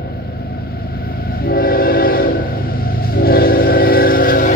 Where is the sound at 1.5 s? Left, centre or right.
Left.